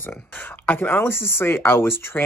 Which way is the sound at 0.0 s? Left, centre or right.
Left.